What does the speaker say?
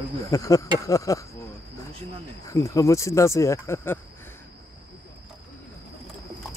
너무 신났네. 너무 신나서 예.